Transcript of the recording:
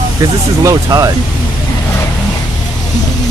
Because this is low tide.